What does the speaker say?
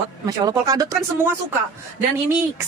Masya Allah, polkadot kan semua suka. Dan ini